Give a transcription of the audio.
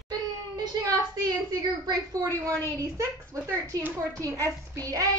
Finishing off CNC Group Break 4186 with 13-14 SPA.